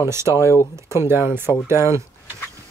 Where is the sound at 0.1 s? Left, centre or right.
Right.